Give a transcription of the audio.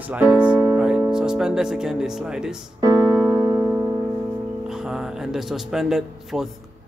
Like this, right? Suspended second is like this, and the suspended fourth.